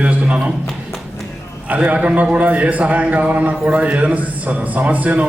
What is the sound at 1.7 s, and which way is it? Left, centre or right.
A man's voice, right.